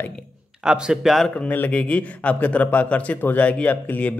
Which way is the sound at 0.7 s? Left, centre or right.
Centre.